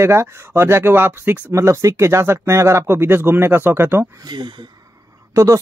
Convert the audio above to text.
और जाके वो आप सीख के जा सकते हैं अगर आपको विदेश घूमने का शौक है तो। जी बिल्कुल। तो दोस्तों।